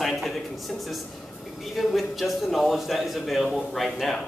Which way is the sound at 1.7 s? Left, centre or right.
Centre.